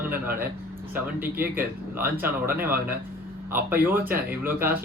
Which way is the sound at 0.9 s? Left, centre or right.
Centre.